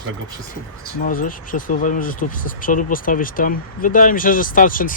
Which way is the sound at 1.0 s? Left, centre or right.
Left.